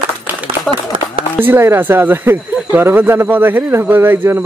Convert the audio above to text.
खुसी लागिरहेछ आज घर पनि जान पाउँदाखेरि र वैवाहिक जीवन।